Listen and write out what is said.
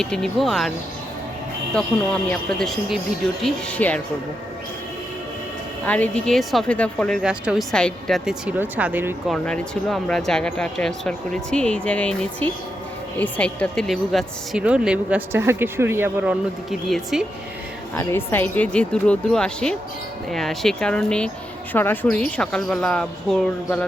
কেটে নিব, আর তখনও আমি আপনাদের সঙ্গে ভিডিওটি শেয়ার করব। আর এদিকে সফেদা ফলের গাছটা ওই সাইডটাতে ছিল, ছাদের ওই কর্নারে ছিল, আমরা জায়গাটা ট্রান্সফার করেছি, এই জায়গায় এনেছি। এই সাইডটাতে লেবু গাছ ছিল, লেবু গাছটাকে সরিয়ে আবার অন্যদিকে দিয়েছি। আর এই সাইডে যেহেতু রৌদ্র আসে, সে কারণে সরাসরি সকালবেলা ভোরবেলা।